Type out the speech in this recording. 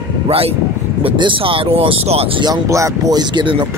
Right? But this how it all starts. Young black boys get in a